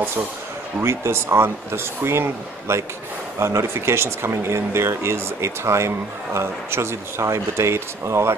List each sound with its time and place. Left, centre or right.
0.7 s speech: right